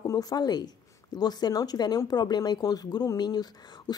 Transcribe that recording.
Como eu falei. Se você não tiver nenhum problema aí com os gruminhos, os